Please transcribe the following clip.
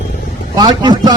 Pakistan.